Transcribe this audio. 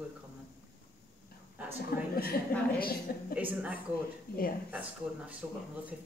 Work on them. That's great, isn't it? Isn't that good? Yes. That's good, and I've still got another 50.